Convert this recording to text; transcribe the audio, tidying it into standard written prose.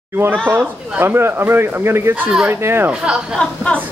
You want to pose? I'm gonna get you right now.